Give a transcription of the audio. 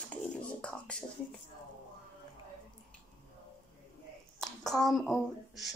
Is a Cox, I think. Calm.